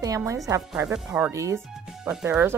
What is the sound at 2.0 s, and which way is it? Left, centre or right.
Speech, centre.